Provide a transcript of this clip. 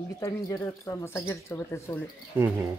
Витаминдер это самое содержится в этой соли.